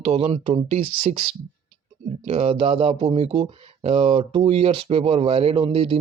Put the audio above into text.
2026. దాదాపు మీకు 2 years paper valid ఉంది.